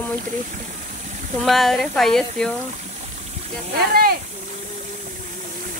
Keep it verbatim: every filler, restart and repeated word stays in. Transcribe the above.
Muy triste. Su madre falleció.